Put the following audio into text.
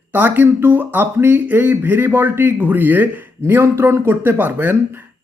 তা কিন্তু আপনি এই ভেরিয়েবলটি ঘুরিয়ে নিয়ন্ত্রণ করতে পারবেন।